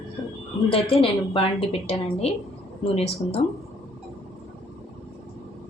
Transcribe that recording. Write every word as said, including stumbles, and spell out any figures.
ముందైతే నేను బాండి పెట్టానండి, నూనె వేసుకుందాం.